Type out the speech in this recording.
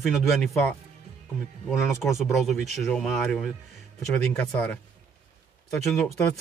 Fino a 2 anni fa, come l'anno scorso Brozovic, João Mario, facevate incazzare. Sta facendo